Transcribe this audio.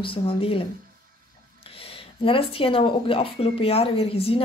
Moesten gaan delen. En dat is hetgeen dat we ook de afgelopen jaren weer gezien.